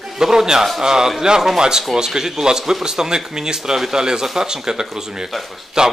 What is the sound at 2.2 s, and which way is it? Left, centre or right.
A man's voice, centre.